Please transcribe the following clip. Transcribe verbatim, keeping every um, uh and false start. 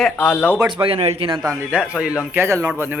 ಆ love birds ಬಗ್ಗೆ ಹೇಳ್ತೀನಿ ಅಂತ ಅಂದಿದ್ದೆ. ಸೊ ಇಲ್ಲೊಂದು ಕೇಜಲ್ಲಿ ನೋಡ್ಬೋದು ನೀವು.